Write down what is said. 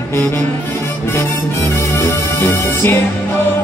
Siento.